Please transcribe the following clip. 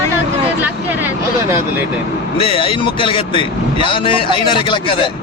ಲಕ್ಕೆರೆ. ಅದಾನೆ ಅದು ಲೇಟ್ ಆಯ್ತು. ನೇ 5:45 ಗತ್ತು ಯಾನ್ 5:30ಕ್ಕೆ ಲಕ್ಕದೆ.